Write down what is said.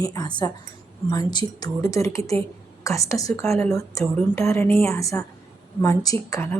ఆశ, మంచి తోడు దొరికితే కష్టసుఖాలలో తోడుంటారనే ఆశ, మంచి కల.